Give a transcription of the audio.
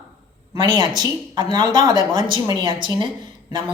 மணியாச்சி. அதனால தான் அதை வாஞ்சி மணியாச்சின்னு நம்ம.